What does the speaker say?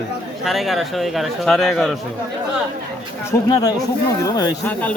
1150, 1100। 1150। শুকনো কিরকম?